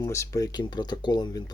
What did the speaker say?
Ось по яким протоколам він.